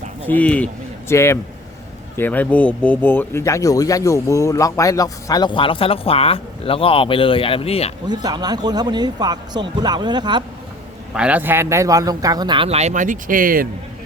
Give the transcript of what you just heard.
ที่เจมส์ เจมส์ให้บูบูบูยังอยู่ยังอยู่บูล็อกไว้ล็อกซ้ายล็อกขวาล็อกซ้ายล็อกขวา แล้วก็ออกไปเลยอะไรแบบนี้ 63 ล้านคนครับวันนี้ฝากส่งกุหลาบไว้ด้วยนะครับ ไปแล้วแทนได้บอลตรงกลางสนามไหลมาที่เคน